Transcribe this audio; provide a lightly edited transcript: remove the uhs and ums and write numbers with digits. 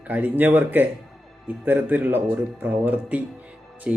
കഴിഞ്ഞവർക്ക് ഇത്തരത്തിലുള്ള ഒരു പ്രവൃത്തി.